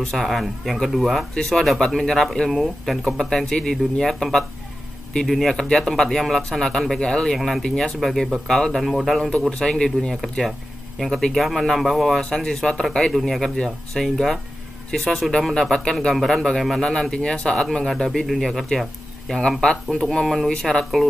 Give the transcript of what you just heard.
Perusahaan. Yang kedua, siswa dapat menyerap ilmu dan kompetensi di dunia kerja tempat ia melaksanakan PKL yang nantinya sebagai bekal dan modal untuk bersaing di dunia kerja. Yang ketiga, menambah wawasan siswa terkait dunia kerja, sehingga siswa sudah mendapatkan gambaran bagaimana nantinya saat menghadapi dunia kerja. Yang keempat, untuk memenuhi syarat.